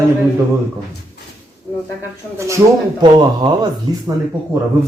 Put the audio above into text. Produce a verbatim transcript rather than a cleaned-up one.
Будуть до великого. Ну так а в чому до мене В чому питання? полягала злісна непокора? Ви